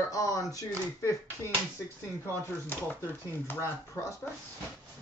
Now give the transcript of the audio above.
On to the 15-16 contours and 12-13 draft prospects.